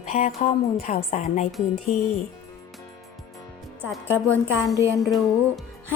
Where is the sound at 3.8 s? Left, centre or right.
Centre.